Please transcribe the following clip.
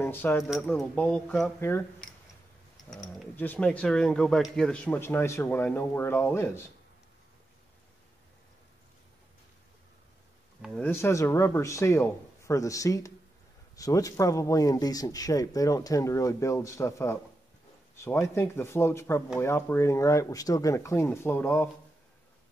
Inside that little bowl cup here. It just makes everything go back together so much nicer when I know where it all is. And this has a rubber seal for the seat, so it's probably in decent shape. They don't tend to really build stuff up. So I think the float's probably operating right. We're still going to clean the float off.